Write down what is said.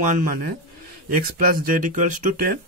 1 মানে x plus z equals to 10।